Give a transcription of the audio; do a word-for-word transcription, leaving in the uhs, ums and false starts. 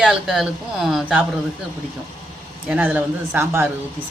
ஆட்களுக்கும் சாப்பிட்றதுக்கு பிடிக்கும். ஏன்னா அதில் வந்து சாம்பார் ஊற்றி.